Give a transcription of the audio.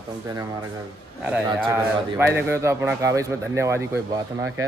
तुम तेने हमारा घर अरे इतना अच्छा करवा दिया। भाई देखो, ये तो अपना काम है, इसमें धन्यवाद ही कोई बात ना। खैर।